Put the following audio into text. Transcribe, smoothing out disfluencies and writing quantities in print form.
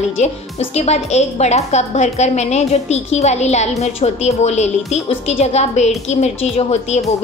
लीजिए। उसके बाद एक बड़ा कप भरकर मैंने जो तीखी वाली लाल मिर्च होती है वो ले ली थी, उसकी जगह बेड़की मिर्ची जो होती है वो।